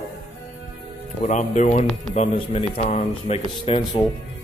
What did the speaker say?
What I'm doing, done this many times, make a stencil.